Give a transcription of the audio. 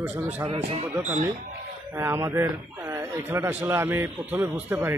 সংঘের সাধারণ সম্পাদক আমি। আমাদের এই খেলাটা আসলে আমি প্রথমে বুঝতে পারি।